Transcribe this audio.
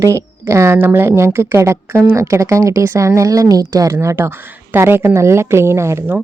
ഞങ്ങൾക്ക് കിടക്കാൻ കിട്ടിയ സ്ഥലം നല്ല നീറ്റായിരുന്നു കേട്ടോ. തറയൊക്കെ നല്ല ക്ലീനായിരുന്നു.